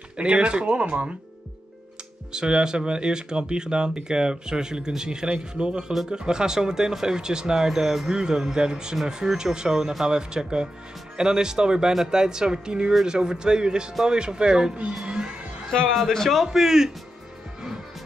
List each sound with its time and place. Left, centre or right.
0.2 s speech: right
2.3 s speech: centre
15.0 s crowd: right
15.9 s speech: centre
16.4 s speech: centre